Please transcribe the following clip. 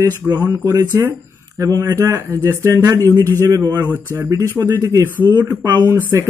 দেশ গ্রহণ করেছে এবং এটা যে স্ট্যান্ডার্ড ইউনিট হিসেবে ব্যবহার হচ্ছে। আর ব্রিটিশ পদ্ধতি কি? Foot pound second.